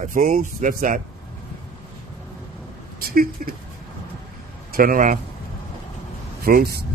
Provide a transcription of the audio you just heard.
Fools, left side. Turn around. Fools.